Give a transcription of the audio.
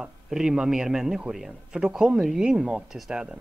rymma mer människor igen. För då kommer det ju in mat till städerna.